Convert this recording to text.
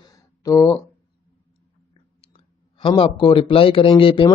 तो हम आपको रिप्लाई करेंगे। पेमेंट।